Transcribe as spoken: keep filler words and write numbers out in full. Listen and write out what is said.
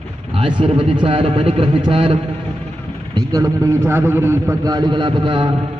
ആശീർവദിച്ചാലും അനുഗ്രഹിച്ചാലും നിങ്ങളും ഈ ജാഥയിൽ പങ്കാളികളാവുക.